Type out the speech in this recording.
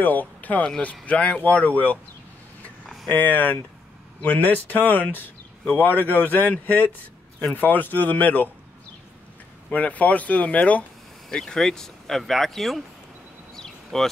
Wheel turn, this giant water wheel, and when this turns, the water goes in, hits, and falls through the middle. When it falls through the middle, it creates a vacuum or a